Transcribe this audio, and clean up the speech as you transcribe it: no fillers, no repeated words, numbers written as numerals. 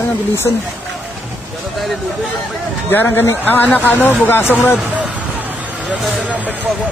Bilisan. Dya run gani. Ang ana ka ano, bugasong rad.